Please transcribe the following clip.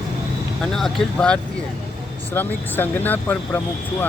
અને અખિલ ભારતીય શ્રમિક સંઘના પણ પ્રમુખ છું.